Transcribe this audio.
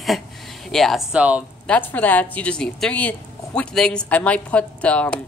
Yeah, so that's for that. You just need three quick things. I might put